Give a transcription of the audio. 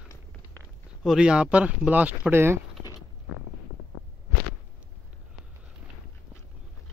और यहाँ पर ब्लास्ट पड़े हैं।